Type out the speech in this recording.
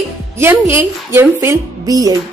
MA, MPhil, BEd.